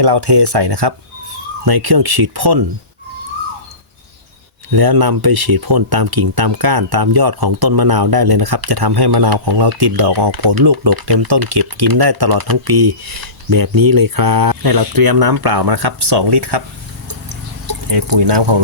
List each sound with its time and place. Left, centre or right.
0.0 s speech: right
4.7 s speech: right
17.7 s speech: right